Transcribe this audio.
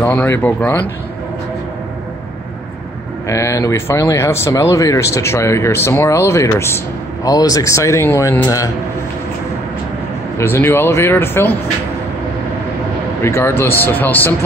Henri Beaugrand. And we finally have some elevators to try out here, some more elevators. Always exciting when there's a new elevator to film, regardless of how simple.